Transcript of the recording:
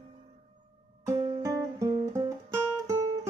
(no speech)